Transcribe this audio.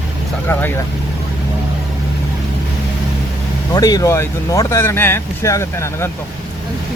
ಸಖತ್ತಾಗಿದೆ ನೋಡಿ. ಇದು ನೋಡ್ತಾ ಇದ್ರೇನೆ ಖುಷಿ ಆಗುತ್ತೆ ನನಗಂತೂ.